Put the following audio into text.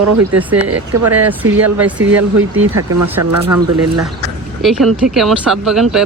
বড় হইতেছে, একেবারে serial by serial হইতেই থাকে মাশাআল্লাহ, আলহামদুলিল্লাহ। এইখান থেকে আমার ছাদ বাগানটা।